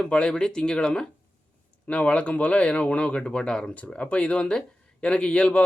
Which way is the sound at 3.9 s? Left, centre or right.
Left.